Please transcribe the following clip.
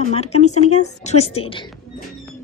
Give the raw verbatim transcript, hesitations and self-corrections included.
Marca, mis amigas? Twisted.